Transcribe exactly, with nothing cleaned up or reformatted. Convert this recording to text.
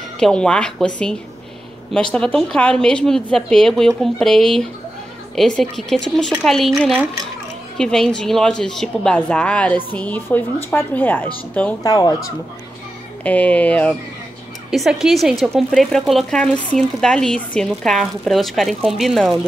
Que é um arco, assim. Mas tava tão caro mesmo no desapego e eu comprei esse aqui, que é tipo um chocalhinho, né? Que vende em lojas tipo bazar, assim, e foi vinte e quatro reais. Então tá ótimo. É... Isso aqui, gente, eu comprei pra colocar no cinto da Alice, no carro, pra elas ficarem combinando.